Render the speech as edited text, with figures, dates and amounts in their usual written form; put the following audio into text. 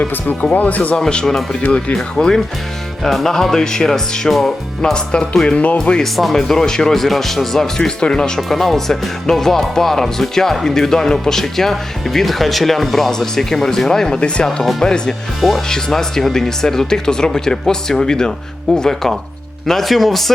Поспілкувалися з вами, що ви нам приділили кілька хвилин. Нагадую ще раз, що у нас стартує новий, самий дорожчий розіграш за всю історію нашого каналу. Це нова пара взуття індивідуального пошиття від Ханчелян Brothers, який ми розіграємо 10 березня о 16 годині серед тих, хто зробить репост цього відео у ВК. На цьому все.